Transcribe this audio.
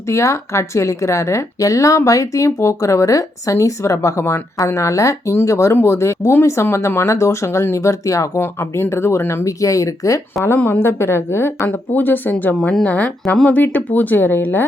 காட்சி அளிக்கிறாரு. எல்லா பயத்தையும் போக்குறவர் சனீஸ்வர பகவான். அதனால இங்க வரும்போது பூமி சம்பந்தமான தோஷங்கள் நிவர்த்தி ஆகும் அப்படின்றது ஒரு நம்பிக்கையா இருக்கு. வலம் வந்த பிறகு அந்த பூஜை செஞ்ச மண்ணை நம்ம வீட்டு பூஜை அறையில